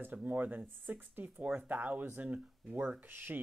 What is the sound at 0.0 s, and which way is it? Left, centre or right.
Speech, right.